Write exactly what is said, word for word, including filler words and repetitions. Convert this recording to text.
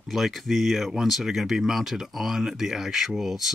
like the uh, ones that are gonna be mounted on the actual